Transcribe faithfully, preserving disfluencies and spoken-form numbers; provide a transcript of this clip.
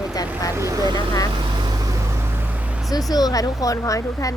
อาจารย์ปารีด้วยนะคะ สู้ๆค่ะทุกคนขอให้ทุกท่าน